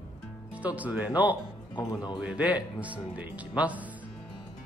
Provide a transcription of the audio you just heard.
一つ上のゴムの上で結んでいきます。